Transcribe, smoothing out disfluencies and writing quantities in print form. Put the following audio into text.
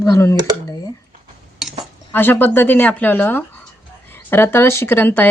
घालून घेतलेलं आहे. अशा पद्धतीने आपल्याला रताळं शिकरण तयार.